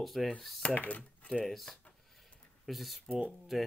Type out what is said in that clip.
Day 7 days. This is Sports Day.